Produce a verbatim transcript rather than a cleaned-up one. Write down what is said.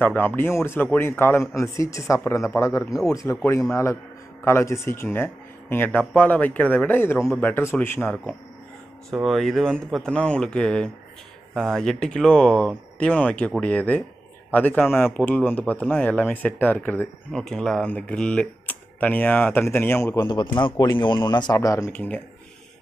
சாப்பிடும். அப்படியும் ஒரு சில கோழிங்க காலை அந்த சீச்சு சாப்பிட்ற அந்த பழக்கம் இருக்குங்க. ஒரு சில கோழிங்க மேலே காலை வச்சு சீக்குங்க. நீங்கள் டப்பாவில் வைக்கிறத விட இது ரொம்ப பெட்டர் சொல்யூஷனாக இருக்கும். ஸோ இது வந்து பார்த்தோன்னா உங்களுக்கு எட்டு கிலோ தீவனம் வைக்கக்கூடியது. அதுக்கான பொருள் வந்து பார்த்தோன்னா எல்லாமே செட்டாக இருக்கிறது. ஓகேங்களா? அந்த கிரில்லு தனியாக தனித்தனியாக உங்களுக்கு வந்து பார்த்தோன்னா கோழிங்க ஒன்று ஒன்றா சாப்பிட ஆரம்பிக்குங்க.